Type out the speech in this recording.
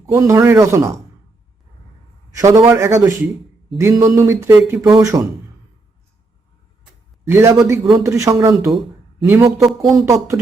কোন ধরনের রচনা? সধবার একাদশী দীনবন্ধু মিত্রের একটি প্রহসন। লীলাবতী গ্রন্থটি সংক্রান্ত নিম্নোক্ত কোন তথ্যটি